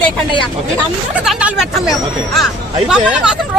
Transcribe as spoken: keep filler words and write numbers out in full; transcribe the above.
చేయకండి అయ్యా. మీకు అందరికీ దండాలు పెడతాం మేము. ఓకే. ఆ, అయితే- మమ్మల్ని మాత్రం.